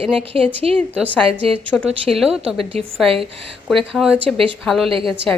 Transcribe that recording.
এনে খেয়েছি, তো সাইজে ছোট ছিল, তবে ডিপ ফ্রাই করে খাওয়া হয়েছে, বেশ ভালো লেগেছে।